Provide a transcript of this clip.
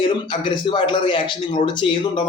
Aggressive ആയിട്ടുള്ള reaction നിങ്ങളോട് ചെയ്യുന്നുണ്ടോ.